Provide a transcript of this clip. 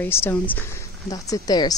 Stones, and that's it there.